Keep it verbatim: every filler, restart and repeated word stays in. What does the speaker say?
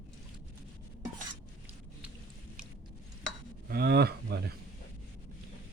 อ่ามาเนี่ย